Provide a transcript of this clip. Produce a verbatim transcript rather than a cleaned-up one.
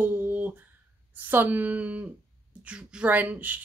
Cool, sun drenched.